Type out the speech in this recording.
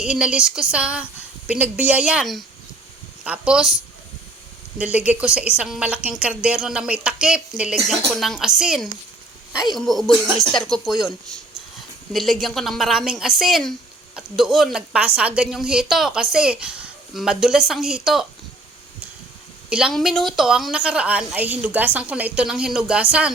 Inalis ko sa pinagbiyayan. Tapos, nilagay ko sa isang malaking kardero na may takip. Nilagyan ko ng asin. Ay, umuubo yung mister ko po yun. Nilagyan ko ng maraming asin. At doon, nagpasagan yung hito kasi madulas ang hito. Ilang minuto ang nakaraan ay hinugasan ko na ito ng hinugasan.